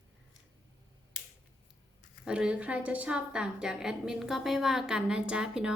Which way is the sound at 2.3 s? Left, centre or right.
Centre.